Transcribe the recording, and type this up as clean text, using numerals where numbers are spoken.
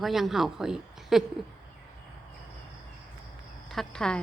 ก็ยังเห่าเขาอีก ทักทาย